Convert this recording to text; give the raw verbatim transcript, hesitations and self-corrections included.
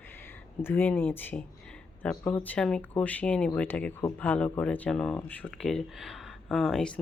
ধুয়ে নিয়েছি। তারপর হচ্ছে আমি কষিয়ে নিব এটাকে খুব ভালো করে, যেন শুটকির।